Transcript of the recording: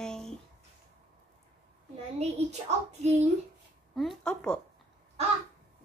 Nanay, it's all clean. Opo. Ah.